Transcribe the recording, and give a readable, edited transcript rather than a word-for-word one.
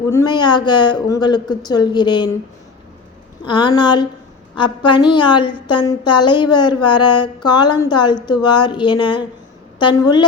உண்மையாக உங்களுக்குச் சொல்கிறேன். ஆனால் அப்பணியாள் தன் தலைவர் வர காலந்தாழ்த்துவார் என தன்.